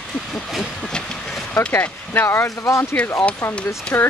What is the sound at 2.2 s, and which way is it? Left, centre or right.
Speech, left.